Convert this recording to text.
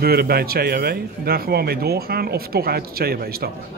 Gebeuren bij het CAW, daar gewoon mee doorgaan of toch uit het CAW stappen?